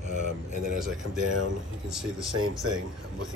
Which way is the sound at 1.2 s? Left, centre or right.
Right.